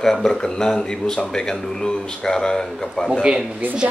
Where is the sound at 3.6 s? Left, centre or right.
Right.